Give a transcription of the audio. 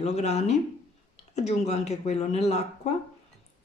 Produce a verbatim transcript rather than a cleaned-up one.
Grani, aggiungo anche quello nell'acqua.